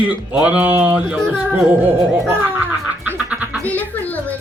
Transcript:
Ana Yavuz. Dili fırlamış.